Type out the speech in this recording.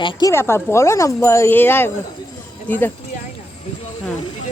একই ব্যাপার বলো না, এরা দিদা। হ্যাঁ।